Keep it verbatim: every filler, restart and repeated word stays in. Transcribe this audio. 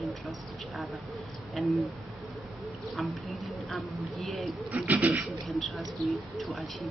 Trust each other. And I'm pleading, I'm here because you can trust me to achieve.